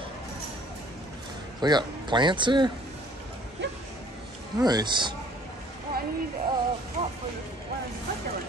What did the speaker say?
We got plants here? Yeah. Nice. Oh, I need a pot for one of the succulents.